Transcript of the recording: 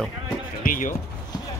Seguillo.